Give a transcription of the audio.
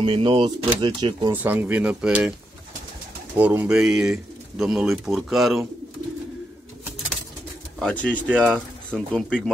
2019, consangvină pe porumbeii domnului Purcaru. Aceștia sunt un pic